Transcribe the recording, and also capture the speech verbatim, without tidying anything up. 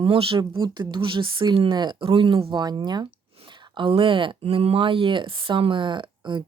Може бути дуже сильне руйнування, але немає саме е,